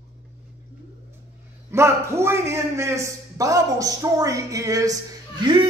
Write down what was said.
My point in this Bible story is you